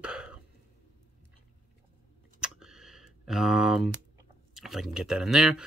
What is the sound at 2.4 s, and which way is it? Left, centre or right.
Computer keyboard, centre.